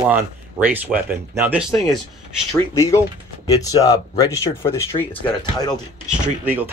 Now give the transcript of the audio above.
On race weapon. Now this thing is street legal. It's registered for the street. It's got a titled street legal.